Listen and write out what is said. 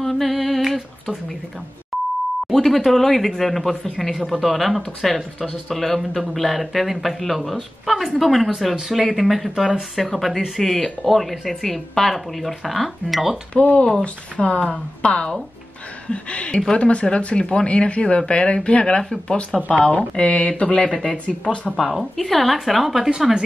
Αυτό θυμήθηκα. Ούτε οι μετεωρολόγοι δεν ξέρουν πότε θα χιονίσει από τώρα, να το ξέρετε αυτό, σας το λέω, μην το γκουγκλάρετε, δεν υπάρχει λόγος. Πάμε στην επόμενη μας ερώτησούλα, γιατί μέχρι τώρα σας έχω απαντήσει όλες έτσι πάρα πολύ ορθά. Not. Πώς θα πάω; Η πρώτη μας ερώτηση λοιπόν είναι αυτή εδώ πέρα, η οποία γράφει πώς θα πάω. Το βλέπετε έτσι, πώς θα πάω. Ήθελα να ξέρω, άμα πατήσω.